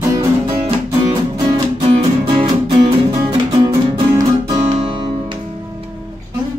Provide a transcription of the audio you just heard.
(no speech)